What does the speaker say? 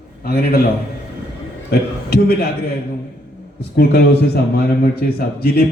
അങ്ങനെയുണ്ടല്ലോ, ഏറ്റവും വലിയ ആഗ്രഹമായിരുന്നു സ്കൂൾ കലോത്സവ സമ്മാനം മേടിച്ച് സബ് ജില്ലയിൽ.